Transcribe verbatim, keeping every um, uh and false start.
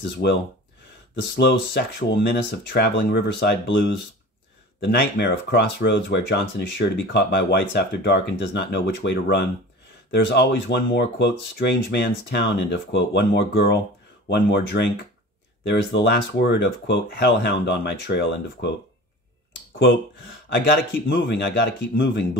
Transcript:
His will. The slow sexual menace of traveling riverside blues. The nightmare of crossroads where Johnson is sure to be caught by whites after dark and does not know which way to run. There's always one more, quote, strange man's town, end of quote, one more girl, one more drink. There is the last word of, quote, hellhound on my trail, end of quote. Quote, I gotta keep moving, I gotta keep moving.